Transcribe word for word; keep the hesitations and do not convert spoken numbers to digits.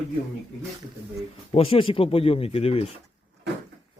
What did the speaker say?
Підйомники є у тебе якісь? Ось ось стеклоподъёмники, дивись.